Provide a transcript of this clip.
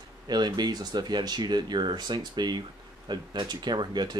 LNBs and stuff, you had to shoot at your sync speed that your camera can go to.